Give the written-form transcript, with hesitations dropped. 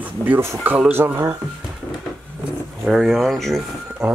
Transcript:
Beautiful colors on her. Very orangey.